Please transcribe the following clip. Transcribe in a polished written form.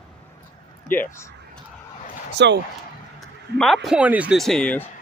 Yes. So my point is this here.